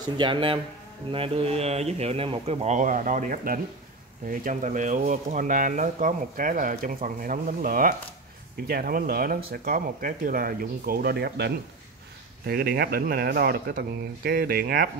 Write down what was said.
Xin chào anh em, hôm nay tôi giới thiệu anh em một cái bộ đo điện áp đỉnh. Thì trong tài liệu của Honda nó có một cái là trong phần hệ thống đánh lửa, kiểm tra hệ thống đánh lửa nó sẽ có một cái kêu là dụng cụ đo điện áp đỉnh. Thì cái điện áp đỉnh này nó đo được cái điện áp.